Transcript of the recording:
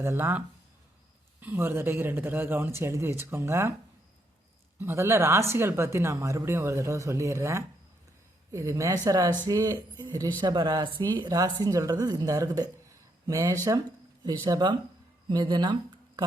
அதெல்லாம் ஒரு தடவைக்கு ரெண்டு தடவை கவனித்து எழுதி வச்சுக்கோங்க. முதல்ல ராசிகள் பற்றி நான் மறுபடியும் ஒரு தடவை சொல்லிடுறேன். இது மேஷ ராசி, இது ரிஷப ராசி. ராசின்னு சொல்கிறது இந்த இருக்குது. மேஷம், ரிஷபம், மிதுனம்,